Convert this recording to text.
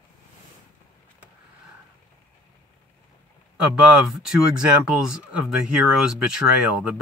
Above, two examples of the hero's betrayal. The